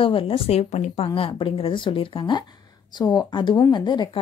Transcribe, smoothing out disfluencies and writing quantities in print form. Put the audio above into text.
சர்வரில் சேவ் பண்ணிப்பாங்க அப்படிங்கிறத சொல்லியிருக்காங்க. ஸோ அதுவும் வந்து ரெக்கார்ட்.